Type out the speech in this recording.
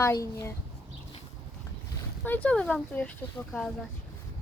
Fajnie. No i co by wam tu jeszcze pokazać?